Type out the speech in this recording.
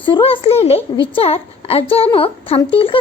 सुरू असलेले विचार अचानक थांबतील.